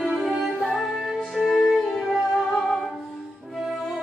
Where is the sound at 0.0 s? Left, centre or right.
Centre.